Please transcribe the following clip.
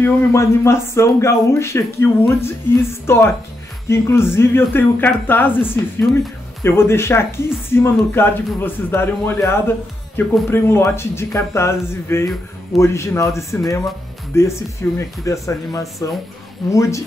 Filme, uma animação gaúcha aqui, Woodstock, que inclusive eu tenho o cartaz desse filme, eu vou deixar aqui em cima no card para vocês darem uma olhada, que eu comprei um lote de cartazes e veio o original de cinema desse filme aqui, dessa animação, Wood.